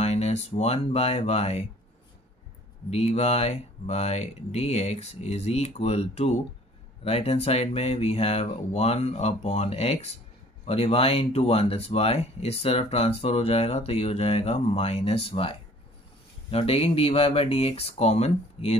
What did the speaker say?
Minus 1 by y dy by dx is equal to, right hand side में we have 1 upon x और ये y into 1, that's y, इस तरफ transfer हो जाएगा तो ये हो जाएगा minus y. Now taking dy by dx common, ये।